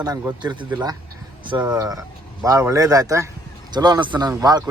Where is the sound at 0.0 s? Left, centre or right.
Centre.